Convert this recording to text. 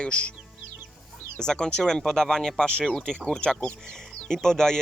Już zakończyłem podawanie paszy u tych kurczaków i podaję.